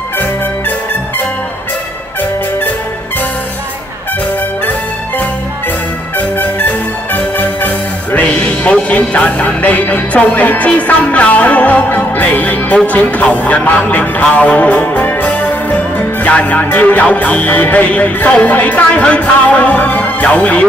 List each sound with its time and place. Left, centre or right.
0.2 s music: left
6.1 s music: left